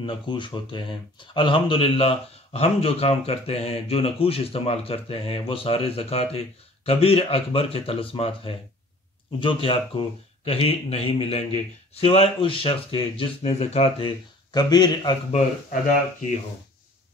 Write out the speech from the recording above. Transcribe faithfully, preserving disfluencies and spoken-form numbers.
नकूश होते हैं। अल्हम्दुलिल्लाह हम जो काम करते हैं, जो नकूश इस्तेमाल करते हैं, वो सारे ज़कात कबीर अकबर के तलस्मात हैं, जो कि आपको कहीं नहीं मिलेंगे सिवाय उस शख्स के जिसने ज़कात कबीर अकबर अदा की हो।